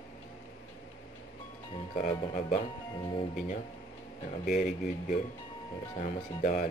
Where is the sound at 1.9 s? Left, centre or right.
Left.